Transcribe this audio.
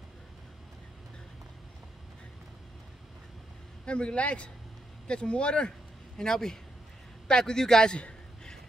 And relax, get some water, and I'll be back with you guys.